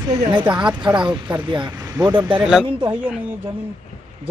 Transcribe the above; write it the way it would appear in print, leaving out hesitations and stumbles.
नहीं तो हाथ खड़ा हो कर दिया। Board of director जमीन तो है ही नहीं, जमीन।